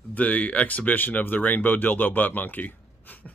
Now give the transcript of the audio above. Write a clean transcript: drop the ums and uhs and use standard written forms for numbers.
The exhibition of the rainbow dildo butt monkey.